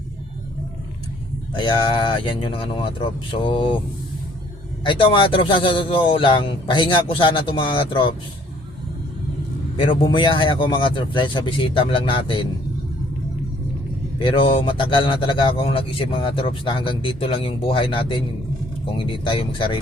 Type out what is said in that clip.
Kaya yan yun ang ano mga trops. So ito mga trops, sa totoo lang, pahinga ko sana ito mga trops. Pero bumiyahe ako mga trops dahil sa bisita lang natin. Pero matagal na talaga akong nag-isip mga trops na hanggang dito lang yung buhay natin kung hindi tayo magsarili.